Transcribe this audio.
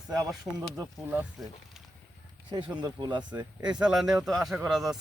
আবার সৌন্দর্য ফুল আছে, সেই সুন্দর ফুল আছে। এই চালানেও তো আশা করা যাচ্ছে।